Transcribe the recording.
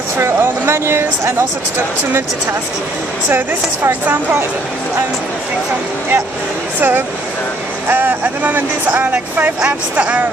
Through all the menus and also to multitask. So this is, for example, yeah. So at the moment these are like 5 apps that are